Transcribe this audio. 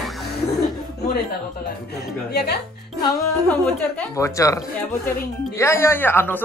漏れたことがある。Ya kan? Kamu bocor kan? Bocor. Ya, bocorin dia. Ya.